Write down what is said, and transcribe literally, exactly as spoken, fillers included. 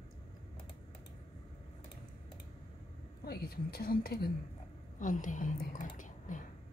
아, 이게 전체 선택은 안 되는 안 것 같아요. 네.